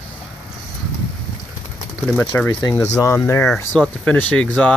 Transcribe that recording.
Pretty much everything that's on there. Still have to finish the exhaust.